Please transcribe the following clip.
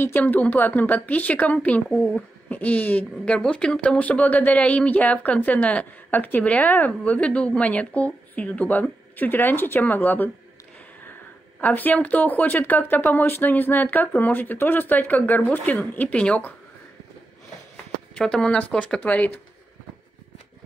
И тем двум платным подписчикам, Пеньку и Горбушкину, потому что благодаря им я в конце октября выведу монетку с Ютуба. Чуть раньше, чем могла бы. А всем, кто хочет как-то помочь, но не знает как, вы можете тоже стать как Горбушкин и Пенек. Что там у нас кошка творит?